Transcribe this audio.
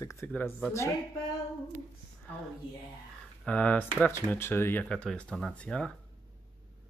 Cyk, cyk, raz, dwa, trzy. Sleigh bells. Oh yeah. Sprawdźmy, czy jaka to jest tonacja.